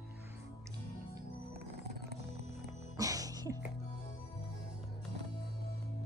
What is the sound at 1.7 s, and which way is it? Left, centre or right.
Music, right.